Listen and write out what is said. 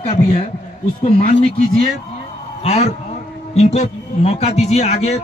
का भी है, उसको मान्य कीजिए और इनको मौका दीजिए आगे।